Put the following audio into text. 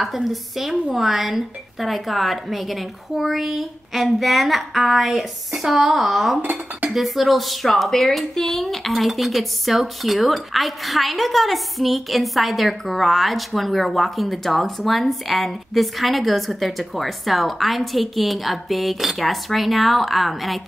Got them the same one that I got Megan and Corey. And then I saw this little strawberry thing, and I think it's so cute. I kind of got a sneak inside their garage when we were walking the dogs once, and this kind of goes with their decor. So I'm taking a big guess right now, and I